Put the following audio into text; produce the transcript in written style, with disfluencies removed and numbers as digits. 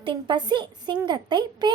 பசி சிங்கத்தை.